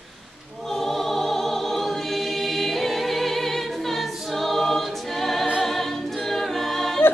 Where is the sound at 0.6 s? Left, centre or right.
Centre.